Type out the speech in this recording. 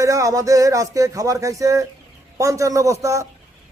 আমাদের আজকে খাবার খাইছে 55 বস্তা।